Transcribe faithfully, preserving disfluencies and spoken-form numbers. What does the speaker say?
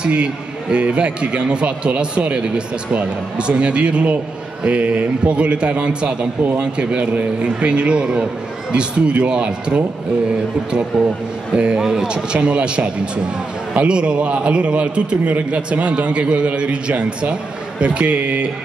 Eh, vecchi che hanno fatto la storia di questa squadra, bisogna dirlo, eh, un po' con l'età avanzata, un po' anche per impegni loro di studio o altro, eh, purtroppo eh, ci, ci hanno lasciati, insomma. Allora va, allora va tutto il mio ringraziamento, anche quello della dirigenza, perché